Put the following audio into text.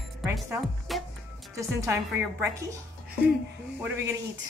Right, Stell? Yep. Just in time for your brekkie. What are we gonna eat?